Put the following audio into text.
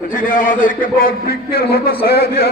যিনি আমাদেরকে বট বৃক্ষের মতো ছায়া দিয়ে।